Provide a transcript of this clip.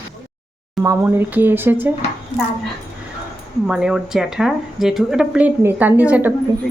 মামুনের কে এসেছে? দাদা। মানে ওর জ্যাঠা জেঠু। একটা প্লেট নেই, তার নিচে একটা।